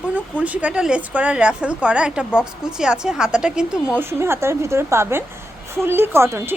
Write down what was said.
কোনো কুলসি কাটা লেস করা, র্যাফেল করা, একটা বক্স কুচি আছে। হাতাটা কিন্তু মৌসুমি হাতার ভিতরে পাবেন, ফুললি কটন, ঠিক।